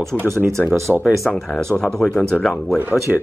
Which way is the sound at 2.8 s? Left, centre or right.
Right.